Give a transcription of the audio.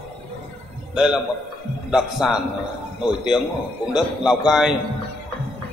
Đây là một đặc sản nổi tiếng của vùng đất Lào Cai.